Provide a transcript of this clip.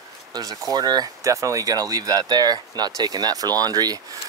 There's a quarter, definitely gonna leave that there. Not taking that for laundry.